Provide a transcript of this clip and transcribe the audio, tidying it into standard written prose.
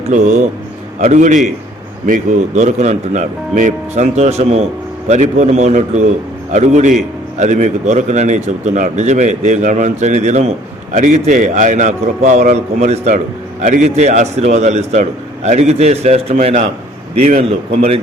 అడుగుడి, మీకు దొరకునంటున్నాడు. మీ సంతోషము పరిపూర్ణమవునట్లు అడుగుడి, అది మీకు దొరకనని చెబుతున్నాడు. నిజమే, దేవుని గమనించని దినము అడిగితే ఆయన కృపావరాలు కుమ్మరిస్తాడు, అడిగితే ఆశీర్వాదాలు ఇస్తాడు, అడిగితే శ్రేష్టమైన దీవెనలు కుమ్మరించి.